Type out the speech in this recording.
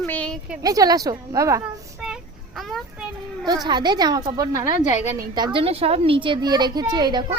এই চলে আসো বাবা। তো ছাদে জামা কাপড় নাড়ার জায়গা নেই, তার জন্য সব নিচে দিয়ে রেখেছি। এই দেখো।